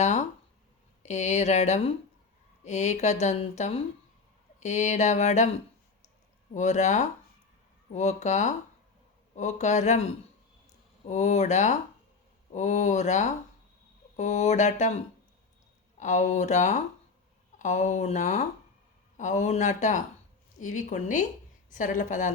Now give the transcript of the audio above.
ఏరడం, ఏకదంతం, ఏడవడం, ఒర, ఒక, ఒకరం, ఓడ, ఓర, ఓడటం, ఔర, ఔనా, ఔనట. ఇవి కొన్ని సరళ పదాలు.